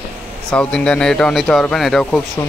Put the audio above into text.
South Indian এটাও নিতে পারবেন, এটাও খুব সুন্দর।